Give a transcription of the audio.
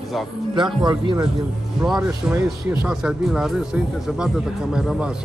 Exact. Pleacă o albină din floare și mai ies 5-6 albine la rând să intre să vadă dacă a mai rămas.